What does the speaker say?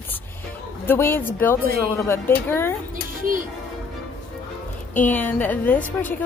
The way it's built is a little bit bigger. The sheep. And this particular